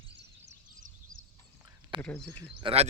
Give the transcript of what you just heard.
રાજ્ય.